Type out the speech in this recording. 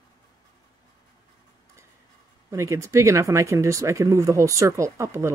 When it gets big enough and I can move the whole circle up a little.